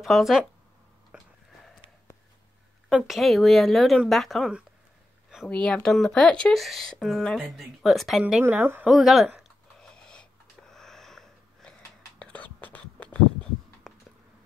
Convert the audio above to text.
Pause it. Okay, we are loading back on. We have done the purchase, and now pending. Well, it's pending now. Oh, we got it.